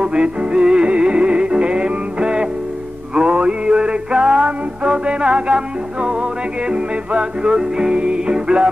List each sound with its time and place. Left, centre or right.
0.0 s music: right